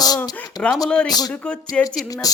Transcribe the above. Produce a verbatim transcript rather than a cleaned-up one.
రాములోరి గుడికొచ్చే చిన్న.